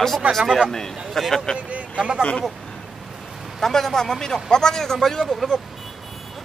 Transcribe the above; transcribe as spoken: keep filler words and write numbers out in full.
Kerupuk, Pak, tambah, Pak. Nih. Tambah, Pak, kerupuk. Tambah, tambah, mami dong. Bapaknya tambah juga, Bu, kerupuk.